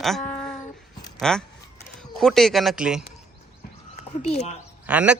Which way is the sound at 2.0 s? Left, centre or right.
Centre.